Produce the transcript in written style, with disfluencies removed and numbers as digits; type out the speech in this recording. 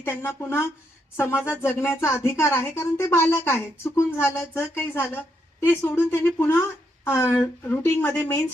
त्यांना पुन्हा समाजात जगण्याचा अधिकार आहे, कारण ते बालक आहेत. चुकून झालं, जर काही झालं, ते सोडून त्यांनी पुन्हा रुटीनमध्ये मेन.